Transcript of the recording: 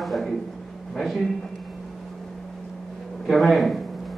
كده، ماشي؟ كمان.